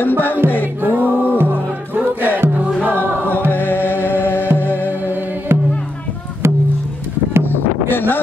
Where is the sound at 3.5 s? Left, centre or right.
Left.